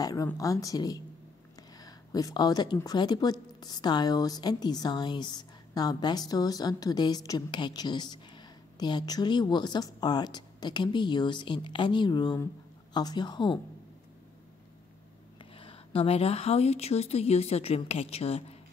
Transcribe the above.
Bedroom Ontily. With all the incredible styles and designs now bestowed on today's dreamcatchers, they are truly works of art that can be used in any room of your home. No matter how you choose to use your dreamcatcher,